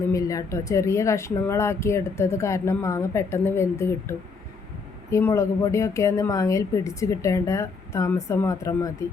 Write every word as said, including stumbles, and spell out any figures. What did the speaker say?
ഇല്ല കേട്ടോ. ചെറിയ കഷ്ണങ്ങളാക്കി എടുത്തത് കാരണം മാങ്ങ പെട്ടെന്ന് വെന്ത് കിട്ടും. ഈ മുളക് പൊടിയൊക്കെ ഒന്ന് മാങ്ങയിൽ പിടിച്ച് കിട്ടേണ്ട താമസം മാത്രം മതി.